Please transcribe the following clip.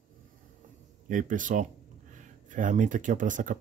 E aí, pessoal, ferramenta aqui, ó, para sacar.